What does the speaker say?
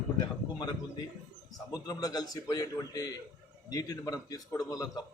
హక్కు మనకుంది. సముద్రంలో కలిసిపోయేటువంటి నీటిని మనం తీసుకోవడం వల్ల తప్పు.